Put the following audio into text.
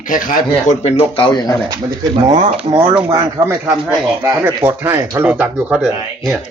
คล้ายๆคนเป็นโรคเกาต์อย่างนั้นแหละมันจะขึ้นมา หมอโรงพยาบาลเขาไม่ทำให้เขาไม่ปลดให้เขารู้จักอยู่เขาเด็เนี่ย